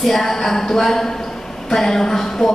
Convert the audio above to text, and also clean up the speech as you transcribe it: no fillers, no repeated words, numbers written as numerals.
A actuar para los más pobres.